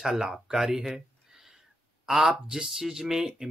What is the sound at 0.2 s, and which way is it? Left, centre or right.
Speech, right.